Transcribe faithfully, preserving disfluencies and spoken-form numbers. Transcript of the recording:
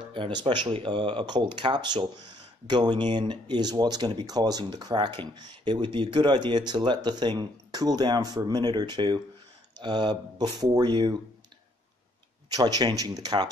And especially a, a cold capsule going in is what's gonna be causing the cracking. It would be a good idea to let the thing cool down for a minute or two, uh, before you try changing the capsule.